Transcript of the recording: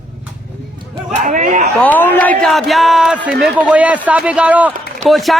ကောင်းလိုက်တာဗျာ။စင်မင်းကိုကိုရဲ့စာပစ်ကတော့ကိုချို။